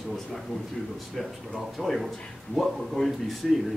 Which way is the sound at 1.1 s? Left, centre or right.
Centre.